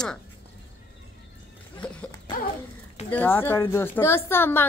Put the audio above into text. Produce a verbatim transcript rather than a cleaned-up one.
क्या करी दोस्तों? दोस्तों हम।